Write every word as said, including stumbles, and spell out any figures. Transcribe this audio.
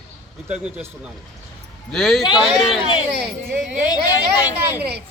విజ్ఞప్తి చేస్తున్నాను. జై కాంగ్రెస్. జై కాంగ్రెస్.